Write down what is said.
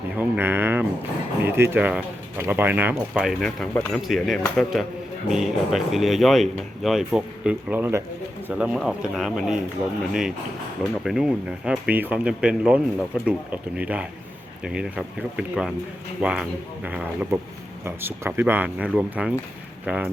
มีห้องน้ำมีที่จะระบายน้ำออกไปนะถังบำบัดน้ำเสียเนี่ยมันก็จะมีแบคทีเรียย่อยนะย่อยพวกอึแล้วนั่นแหละเสร็จแล้วเมื่อออกจากน้ำมานี่ล้นมานี่ล้นออกไปนู่นนะถ้ามีความจำเป็นล้นเราก็ดูดออกตรงนี้ได้ อย่างนี้นะครับนี่ก็เป็นการวางนะฮะระบบ สุขาภิบาลนะรวมทั้งการ